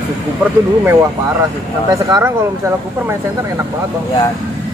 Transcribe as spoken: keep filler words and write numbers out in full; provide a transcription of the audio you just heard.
Cooper tuh dulu mewah parah sih. Sampai sekarang kalau misalnya Cooper main center enak banget, Bang. Ya.